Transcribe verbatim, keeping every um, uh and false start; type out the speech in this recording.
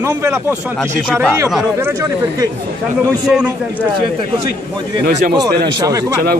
Non ve la posso anticipare, anticipare io no. Per ovvie ragioni, perché non sono il Presidente del Consiglio. Voi direte Noi siamo speranzosi, ancora, diciamo, ecco, ce.